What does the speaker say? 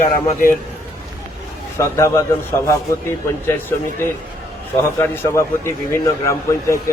আর আমাদের শ্রদ্ধাভাজন সভাপতি, পঞ্চায়েত সমিতির সহকারী সভাপতি, বিভিন্ন গ্রাম পঞ্চায়েতের।